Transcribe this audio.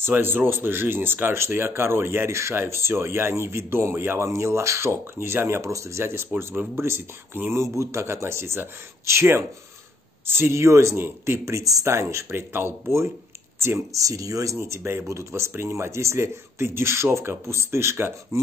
В своей взрослой жизни скажешь, что я король, я решаю все, я неведомый, я вам не лошок, нельзя меня просто взять, использовать и выбросить, к нему будут так относиться. Чем серьезней ты предстанешь пред толпой, тем серьезнее тебя и будут воспринимать. Если ты дешевка, пустышка,